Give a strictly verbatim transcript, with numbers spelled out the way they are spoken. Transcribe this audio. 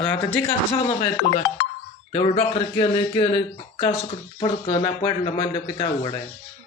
आता ते कसं सांगणार आहे तुला? तेवढं डॉक्टर केलं केलं का, सकट फरक ना पडला म्हणलं किती अवघड आहे.